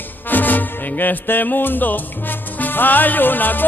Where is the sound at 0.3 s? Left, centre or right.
Left.